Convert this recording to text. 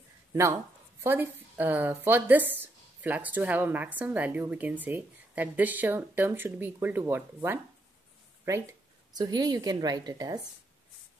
Now for this flux to have a maximum value, we can say that this term should be equal to what? 1, right? So here you can write it as